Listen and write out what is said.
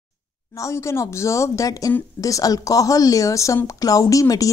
Now you can observe that in this alcohol layer some cloudy material